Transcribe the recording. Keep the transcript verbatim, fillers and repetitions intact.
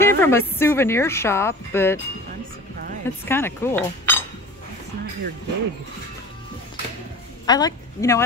Came from a souvenir shop, but I'm surprised. It's kind of cool. It's not your gig. I like, you know what?